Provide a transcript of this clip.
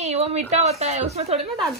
वो मीठा होता है, उसमें थोड़ी ना डालते।